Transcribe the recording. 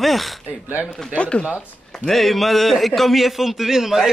Weg. Hey, blij met een derde plaats? Nee, maar ik kwam hier even om te winnen, maar ik